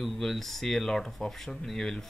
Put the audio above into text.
You will see a lot of options. You will